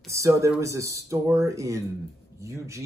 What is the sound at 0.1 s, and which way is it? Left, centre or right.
Speech, centre.